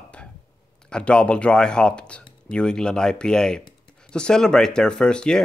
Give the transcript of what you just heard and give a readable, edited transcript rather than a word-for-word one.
A double dry hopped New England IPA to celebrate their first year.